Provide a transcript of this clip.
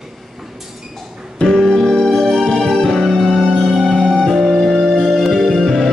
(no speech)